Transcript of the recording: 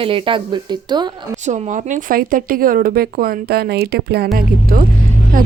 Late ಆಗಿಬಿಟ್ಟಿತ್ತು. So morning 5:30ಗೆ ಹೊರಡಬೇಕು ಅಂತ ನೈಟೇ ಪ್ಲ್ಯಾನ್ ಆಗಿತ್ತು.